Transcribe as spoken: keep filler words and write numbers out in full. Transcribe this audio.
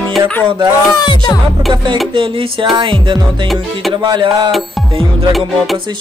Me acordar, chamar pro café, que delícia, ainda não tenho que trabalhar. Tenho Dragon Ball pra assistir.